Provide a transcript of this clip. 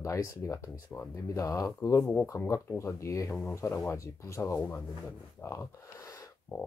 nicely 같은 거 있으면 안 됩니다. 그걸 보고 감각동사 뒤에 형용사라고 하지 부사가 오면 안 된답니다. 뭐.